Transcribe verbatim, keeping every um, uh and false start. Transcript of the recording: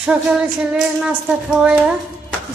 সকালে ছেলে নাস্তা খাওয়াইয়া।